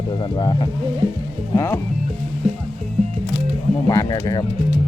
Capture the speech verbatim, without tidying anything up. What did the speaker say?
ตัวสันว่า เอ้า เมื่อวานกันครับ